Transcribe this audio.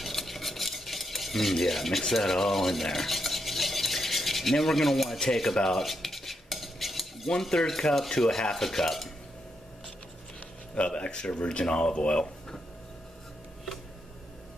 Yeah, mix that all in there. And then we're going to want to take about 1/3 cup to a half a cup of extra virgin olive oil.